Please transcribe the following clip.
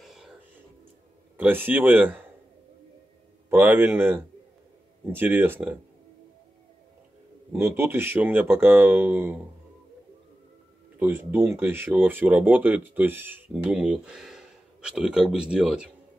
Красивая, правильная, интересная. Но тут еще у меня пока, то есть думка еще вовсю работает. То есть думаю, что и как бы сделать.